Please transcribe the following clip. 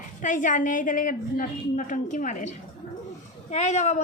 তাই জানে, তাহলে নটঙ্কি মারের। এই দেখো।